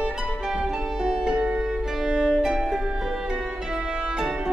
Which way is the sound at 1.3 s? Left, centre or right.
Right.